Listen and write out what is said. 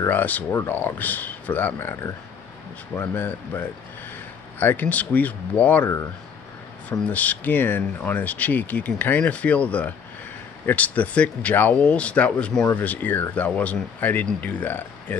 Us or dogs, for that matter. That's what I meant. But I can squeeze water from the skin on his cheek. You can kind of feel it's the thick jowls. That was more of his ear. That wasn't, I didn't do that.